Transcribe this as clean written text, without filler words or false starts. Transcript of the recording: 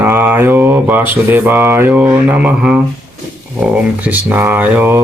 বাসুদেবায় নমঃ। ওম কৃষ্ণায়।